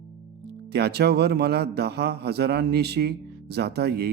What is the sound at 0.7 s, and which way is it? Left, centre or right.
A man's voice, right.